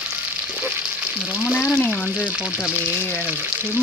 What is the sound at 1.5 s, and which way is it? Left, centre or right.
Frying, centre.